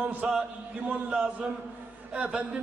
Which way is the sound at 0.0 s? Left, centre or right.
Right.